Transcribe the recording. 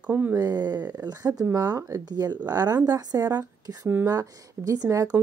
الخدمة ديال راندا حصيره كيف ما بديت معكم.